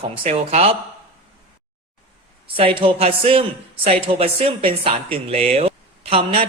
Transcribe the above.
ของเซลล์ครับ ไซโทพลาซึม ไซโทพลาซึมเป็นสารกึ่งเหลวทำหน้า